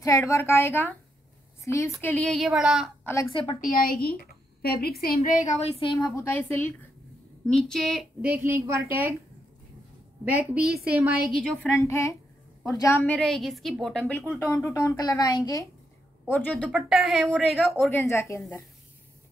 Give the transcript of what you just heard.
Thread work आएगा। Sleeves के लिए ये वाला अलग से पट्टी आएगी। फैब्रिक सेम रहेगा, वही सेम हबूताई सिल्क। नीचे देख लें एक बार टैग, बैक भी सेम आएगी जो फ्रंट है, और जाम में रहेगी इसकी बॉटम। बिल्कुल tone to tone colour आएंगे। और जो दुपट्टा है वो रहेगा ऑर्गेन्जा के अंदर।